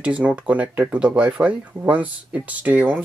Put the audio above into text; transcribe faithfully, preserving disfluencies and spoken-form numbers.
It is not connected to the Wi-Fi. Once it stay on,